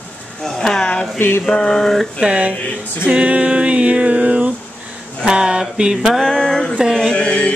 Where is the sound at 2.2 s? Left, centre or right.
Right.